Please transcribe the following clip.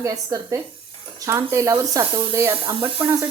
Gas करते. छान तेलावर सातवू दे. यात आंबटपणासाठी.